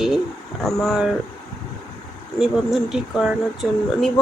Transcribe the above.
আমার নিবন্ধন ঠিক করানোর জন্য।